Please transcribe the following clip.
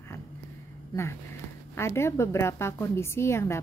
Nah, ada beberapa kondisi yang